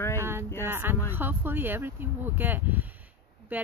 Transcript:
Right. And hopefully everything will get better.